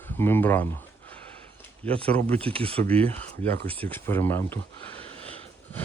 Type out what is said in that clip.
Мембрану. Я це роблю тільки собі в якості експерименту.